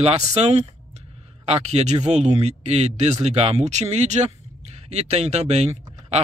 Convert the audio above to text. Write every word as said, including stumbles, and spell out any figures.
Aqui é de volume e desligar a multimídia. E tem também a